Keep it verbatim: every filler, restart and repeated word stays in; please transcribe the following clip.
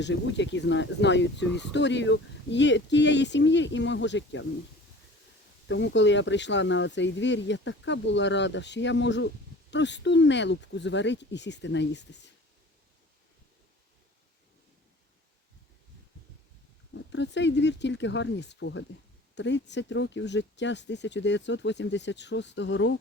Живуть, які знають цю історію, є тієї сім'ї і мого життя в ній. Тому, коли я прийшла на оцей двір, я така була рада, що я можу просту нелубку зварити і сісти наїстися. От про цей двір тільки гарні спогади. тридцять років життя з тисяча дев'ятсот вісімдесят шостого року.